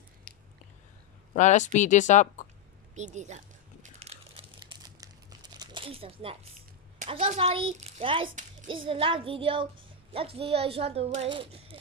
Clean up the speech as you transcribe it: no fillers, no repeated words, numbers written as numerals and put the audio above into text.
Right, let's speed this up. Speed this up. Eat some snacks. I'm so sorry, guys. This is the last video. Next video is on the way.